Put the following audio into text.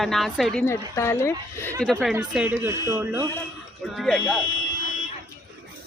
ആ സൈഡിൽ നിന്ന് എടുത്താലേ ഇത് ഫ്രണ്ട് സൈഡ് കിട്ടുള്ളൂ.